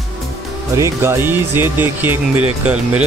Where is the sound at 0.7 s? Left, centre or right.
Centre.